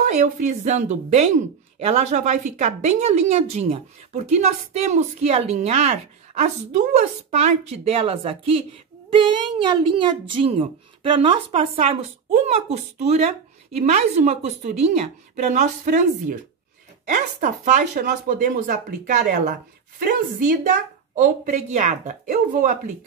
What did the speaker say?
Eu frisando bem, ela já vai ficar bem alinhadinha, porque nós temos que alinhar as duas partes delas aqui bem alinhadinho, para nós passarmos uma costura e mais uma costurinha para nós franzir. Esta faixa nós podemos aplicar ela franzida ou pregueada. Eu vou aplicar.